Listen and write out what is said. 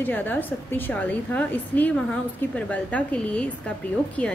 ज़्यादा शक्तिशाली था, इसलिए वहाँ उसकी प्रबलता के लिए इसका प्रयोग किया।